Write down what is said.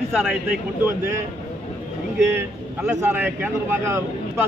சாராயத்தை கொண்டு வந்து இங்கு கள்ள சாராய கேந்திரமாக.